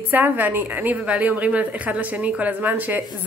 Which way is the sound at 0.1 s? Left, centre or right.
Right.